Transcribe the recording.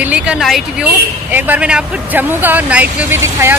दिल्ली का night view, एक बार मैंने आपको जम्मू का नाइट व्यू भी दिखाया।